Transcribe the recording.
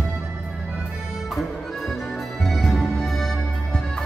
(no speech)